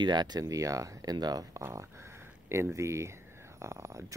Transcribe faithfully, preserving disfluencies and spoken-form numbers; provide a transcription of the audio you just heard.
That in the uh, in the uh, in the uh,